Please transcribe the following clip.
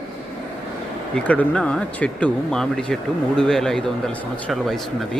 ఇక్కడున్న చెట్టు మామిడి చెట్టు 3500 సంవత్సరాల వయసున్నది.